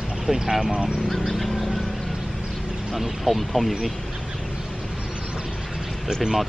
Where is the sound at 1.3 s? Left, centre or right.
Centre.